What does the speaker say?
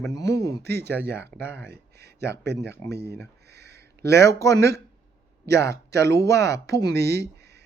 มันมุ่งที่จะอยากได้ อยากเป็นอยากมีนะ แล้วก็นึก อยากจะรู้ว่าพรุ่งนี้